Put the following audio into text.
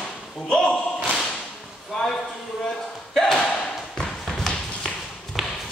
Punkt rot. 5-2 red. Okay.